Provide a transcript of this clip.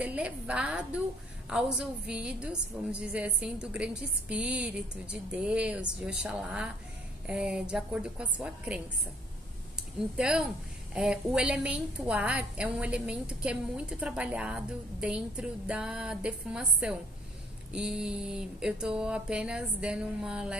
Levado aos ouvidos, vamos dizer assim, do grande espírito, de Deus, de Oxalá, de acordo com a sua crença. Então, o elemento ar é um elemento que é muito trabalhado dentro da defumação. E eu tô apenas dando uma